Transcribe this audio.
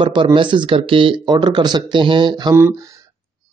पर मैसेज करके ऑर्डर कर सकते हैं। हम।